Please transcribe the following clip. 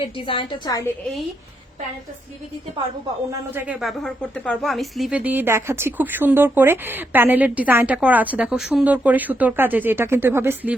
ডিজাইনটা চাইলে এই প্যানেলটা স্লিভে দিতে পারবো বা অন্যান্য জায়গায় ব্যবহার করতে পারবো। আমি স্লিভে দিয়ে দেখাচ্ছি, খুব সুন্দর করে প্যানেলের ডিজাইনটা করা আছে। দেখো সুন্দর করে সুতোর কাজে, যে এটা কিন্তু এভাবে স্লিভ।